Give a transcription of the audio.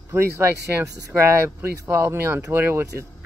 Please like, share, and subscribe. Please follow me on Twitter, which is